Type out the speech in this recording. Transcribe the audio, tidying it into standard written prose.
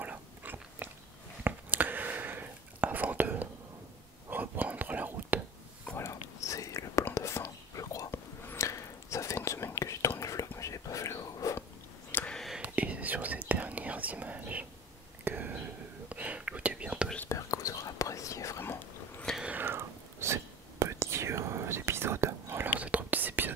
Voilà. Avant de reprendre la route, voilà, c'est le plan de fin, je crois. Ça fait une semaine que j'ai tourné le vlog, mais j'avais pas fait le off. Et c'est sur ces dernières images que je vous dis à bientôt. J'espère que vous aurez apprécié vraiment ces petits euh, épisodes. Voilà, ces trois petits épisodes.